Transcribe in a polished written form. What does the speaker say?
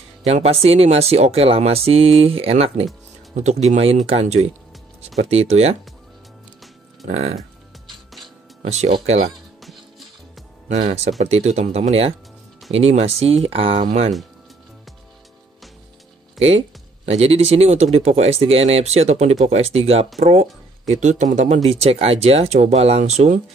Yang pasti ini masih oke lah, masih enak nih untuk dimainkan cuy. Seperti itu ya. Nah, masih oke lah. Nah, seperti itu teman-teman ya. Ini masih aman. Oke. Nah, jadi di sini untuk di Poco X3 NFC ataupun di Poco X3 Pro itu teman-teman dicek aja, coba langsung.